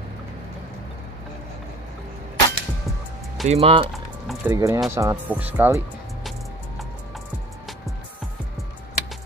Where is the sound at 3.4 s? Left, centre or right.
Right.